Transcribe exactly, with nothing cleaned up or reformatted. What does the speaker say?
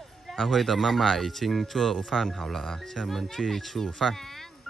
阿辉的妈妈已经做午饭好了啊，现在我们去吃午饭。